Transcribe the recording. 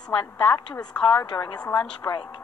Went back to his car during his lunch break.